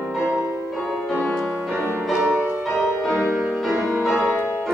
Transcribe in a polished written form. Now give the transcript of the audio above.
(no speech)